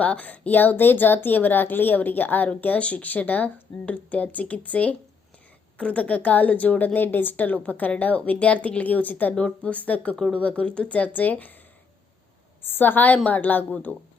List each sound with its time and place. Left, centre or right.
0.0 s a woman's voice: left
12.6 s a woman's voice: left